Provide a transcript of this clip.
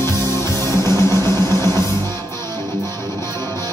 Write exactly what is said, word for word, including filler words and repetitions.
(no speech)